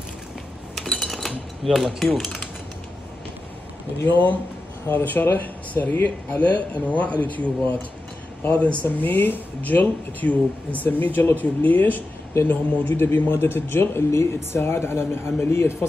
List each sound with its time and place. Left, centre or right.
1.0 s cutlery: centre
1.6 s speech: centre
2.1 s a sound: centre
4.0 s speech: left
8.8 s a man's voice: left